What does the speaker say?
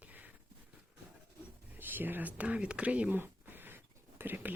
Ще раз, да, відкриємо.